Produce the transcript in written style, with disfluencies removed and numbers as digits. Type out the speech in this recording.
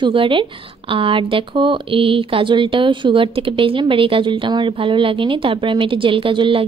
সুগারের। আর দেখো এই কাজলটাও সুগার থেকে পেয়েছিলাম, বাট এই কাজলটা আমার ভালো লাগেনি। তারপরে আমি এটা জেল কাজল।